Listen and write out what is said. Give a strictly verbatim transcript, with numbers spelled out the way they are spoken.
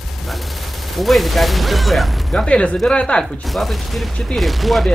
Далее. У Вейзика один хп. Гантеля забирает Альфу. Ситуация четыре в четыре. Коби.